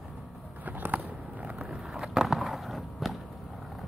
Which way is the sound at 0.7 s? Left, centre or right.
Right.